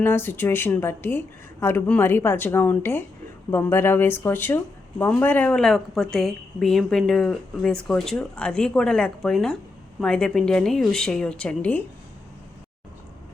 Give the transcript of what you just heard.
Situation బట్టి ఆ రుబ్బు మరీ పలచగా ఉంటే బొంబాయి రవ్వ వేసుకోవచ్చు. బొంబాయి రవ్వ లేకపోతే బియ్యం పిండి వేసుకోవచ్చు. అది కూడా లేకపోయినా మైదా పిండి అని యూజ్ చేయవచ్చండి.